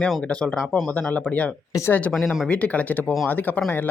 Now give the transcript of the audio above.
அவங்ககிட்ட சொல்கிறேன். அப்பா முதல் நல்லபடியாக டிஸ்சார்ஜ் பண்ணி நம்ம வீட்டுக்கு அழைச்சிட்டு போவோம். அதுக்கப்புறம் நான் எல்லா